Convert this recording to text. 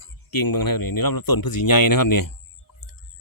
กิ่งเบิ่งนะครับนี่ลำต้นเพิ่นสิใหญ่นะครับนี่